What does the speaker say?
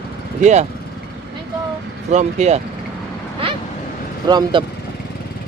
Here. Mango. From here. Huh? From the.